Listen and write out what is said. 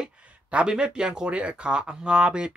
ဒါပေမဲ့ပြန်ခေါ်တဲ့အခါအငှားပဲ။